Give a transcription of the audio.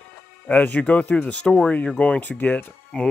As you go through the story, you're going to get more